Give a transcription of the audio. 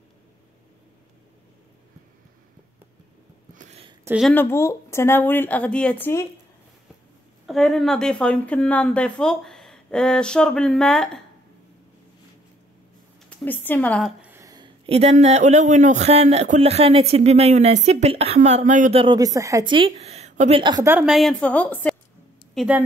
تجنب تناول الأغذية غير النظيفة. ويمكننا نضيف شرب الماء باستمرار. إذا ألون كل خانة بما يناسب، بالأحمر ما يضر بصحتي وبالأخضر ما ينفع. إذا.